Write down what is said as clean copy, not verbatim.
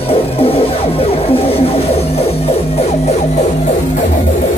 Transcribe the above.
(no speech)